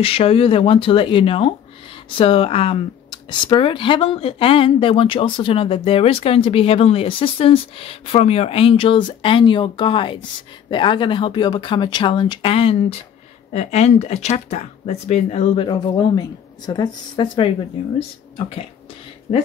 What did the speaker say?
Show you, they want to let you know. So spirit, heaven, and they want you also to know that there is going to be heavenly assistance from your angels and your guides. They are going to help you overcome a challenge and end a chapter that's been a little bit overwhelming. So that's very good news. Okay.